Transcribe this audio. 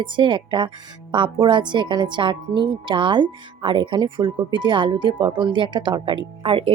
একটা পাঁপড় আছে, এখানে চাটনি, ডাল, আর এখানে ফুলকপি দিয়ে আলু দিয়ে পটল দিয়ে একটা তরকারি। আর।